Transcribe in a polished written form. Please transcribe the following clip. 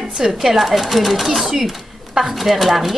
Que le tissu parte vers l'arrière.